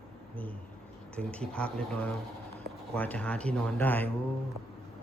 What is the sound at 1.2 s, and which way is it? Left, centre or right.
Speech, centre.